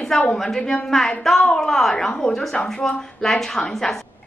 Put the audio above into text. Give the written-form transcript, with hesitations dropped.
在我们这边买到了，然后我就想说来尝一下。